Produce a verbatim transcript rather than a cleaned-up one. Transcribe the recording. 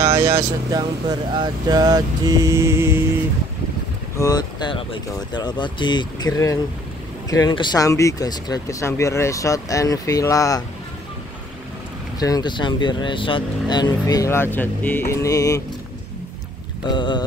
Saya sedang berada di hotel apa itu, hotel apa di Grand Grand Kesambi guys, Grand Kesambi Resort and Villa. Grand Kesambi Resort and Villa. Jadi ini eh,